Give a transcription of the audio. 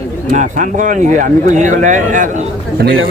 না, সান বলা নিছে, আমি কইছি বলে। মানে।